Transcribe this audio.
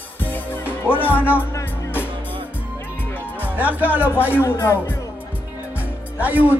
Hold on now. Now call up a you now. That you.